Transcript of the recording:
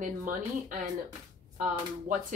Money and what to